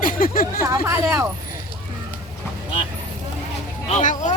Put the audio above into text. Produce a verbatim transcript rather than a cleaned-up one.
สาวมาแล้ว มา เอา